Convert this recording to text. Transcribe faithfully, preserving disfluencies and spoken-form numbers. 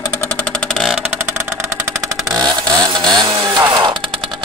(no speech)